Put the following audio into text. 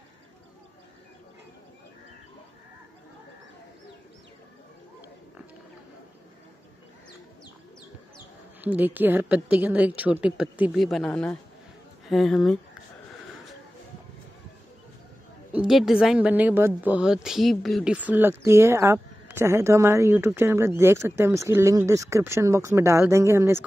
देखिए हर पत्ते के अंदर एक छोटी पत्ती भी बनाना है हमें। ये डिज़ाइन बनने के बाद बहुत ही ब्यूटीफुल लगती है। आप चाहे तो हमारे यूट्यूब चैनल पर देख सकते हैं, हम इसकी link description box में डाल देंगे। हमने इसको।